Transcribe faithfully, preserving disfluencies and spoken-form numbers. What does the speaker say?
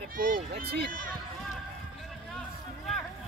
Ball, that's it.